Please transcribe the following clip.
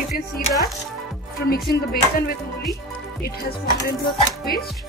You can see that after mixing the besan with mooli, it has formed into a thick paste.